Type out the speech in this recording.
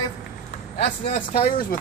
S&S tires with